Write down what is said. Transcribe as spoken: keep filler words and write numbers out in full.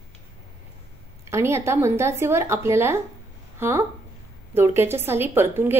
आणि आता मंद आचेवर आपल्याला हा दोडक्याच्या साली परतून घ्यायचा.